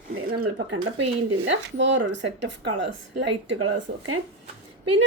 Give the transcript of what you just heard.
നമ്മളിപ്പോൾ കണ്ട പെയിൻറ്റിന്റെ വേറൊരു set of colours, light കളേഴ്സും ഒക്കെ. പിന്നെ.